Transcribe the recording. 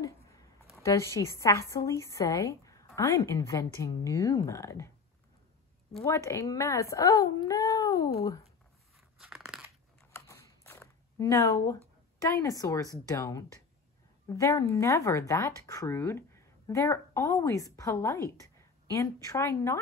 Does she sassily say, I'm inventing new mud? What a mess. Oh no. No, dinosaurs don't. They're never that crude. They're always polite and try not